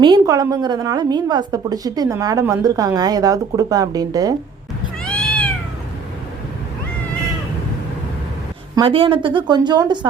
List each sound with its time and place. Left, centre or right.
0.0 s a woman's voice: centre
5.0 s cat: centre
8.7 s speech: centre